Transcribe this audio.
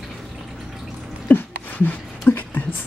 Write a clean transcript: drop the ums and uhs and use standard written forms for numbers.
Look at this.